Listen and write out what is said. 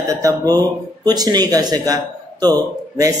था, तब वो कुछ नहीं कर सका। तो वैसे।